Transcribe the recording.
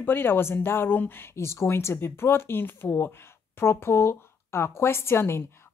Everybody that was in that room is going to be brought in for proper questioning.